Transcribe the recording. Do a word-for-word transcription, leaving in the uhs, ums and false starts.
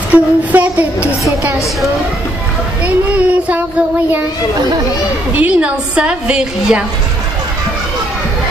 Que vous faites de tout cet argent? Mais nous, on n'en veut rien. Ils n'en savaient rien.